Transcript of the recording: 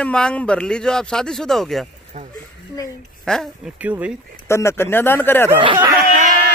मांग भर ली जो आप शादीशुदा हो गया? नहीं। है क्यों भाई, तन्ने कन्यादान करया था?